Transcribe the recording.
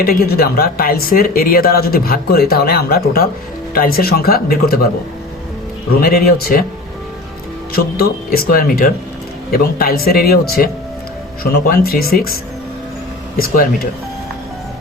এটাকে যদি আমরা টাইলসের এরিয়া দ্বারা যদি ভাগ করি, তাহলে আমরা টোটাল টাইলসের সংখ্যা বের করতে পারবো। রুমের এরিয়া হচ্ছে 14 স্কোয়ার মিটার এবং টাইলসের এরিয়া হচ্ছে 0.36 স্কোয়ার মিটার।